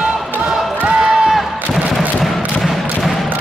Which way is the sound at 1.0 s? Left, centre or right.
Centre.